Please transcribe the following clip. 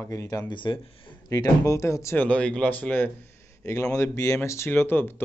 আমাকে রিটার্ন দিছে। রিটার্ন বলতে হচ্ছে হলো এগুলো আসলে এগুলো আমাদের বিএমএস ছিল তো।